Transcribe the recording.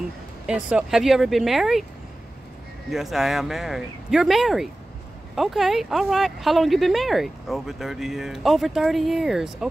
And so, have you ever been married? Yes, I am married. You're married. Okay, all right. How long you been married? Over 30 years. Over 30 years.